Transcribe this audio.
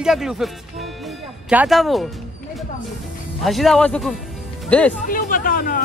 क्या clue fifth क्या था वो? Harshita was the clue. This clue बताना।